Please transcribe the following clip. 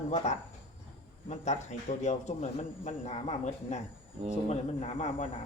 บ่ตัด มันตัดให้ตัวเดียวซุมนั้นมันหนามาหมดนะ ซุมนั้นมันหนามาบ่หนา